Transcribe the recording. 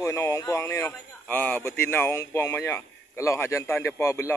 No, orang buang ni no. Ha, betina orang buang banyak. Kalau hak jantan dia pa belah.